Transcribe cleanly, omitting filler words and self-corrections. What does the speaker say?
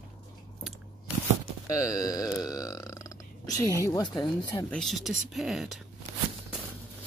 See, he was there in the tent, but he's just disappeared.